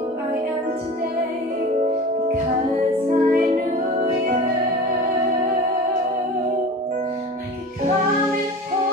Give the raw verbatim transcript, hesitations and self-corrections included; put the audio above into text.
I am today because I knew you. Like a comet.